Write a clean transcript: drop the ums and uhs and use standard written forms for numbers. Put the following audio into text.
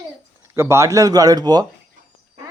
ఇక బాటిల్ ఎందుకు ఆడపెట్టుపో.